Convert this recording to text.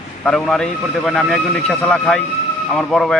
তারা ওনারা এই করতে পারে না। আমি একজন রিক্সা চালা খাই, আমার বড় ভাই।